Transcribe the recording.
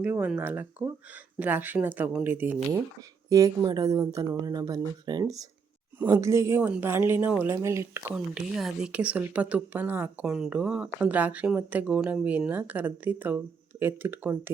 ಒಂದು 4 ದ್ರಾಕ್ಷಿನ ತಗೊಂಡಿದ್ದೀನಿ. ಹೇಗೆ ಮಾಡೋದು ಅಂತ ನೋಡೋಣ ಬನ್ನಿ ಫ್ರೆಂಡ್ಸ್. ಮೊದಲಿಗೆ ಒಂದು ಬಾಣಲಿನ ಒಲೆ ಮೇಲೆ ಇಟ್ಕೊಂಡು ಅದಕ್ಕೆ ಸ್ವಲ್ಪ ತುಪ್ಪನ ಹಾಕ್ಕೊಂಡು ದ್ರಾಕ್ಷಿ ಮತ್ತು ಗೋಡಂಬಿನ ಕರ್ದು ಎತ್ತಿಟ್ಕೊತೀನಿ.